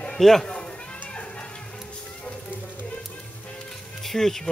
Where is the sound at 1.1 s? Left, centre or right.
Left.